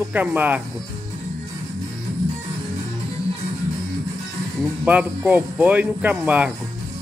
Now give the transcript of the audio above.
No Camargo. No Bar do Cowboy no Camargo.